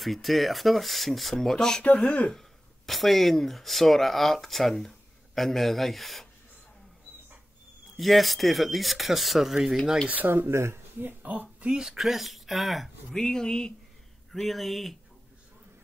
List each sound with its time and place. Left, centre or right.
0.0 s speech: centre
2.9 s speech: centre
8.0 s speech: centre
10.2 s speech: right
11.8 s speech: centre
13.1 s speech: centre
14.3 s speech: centre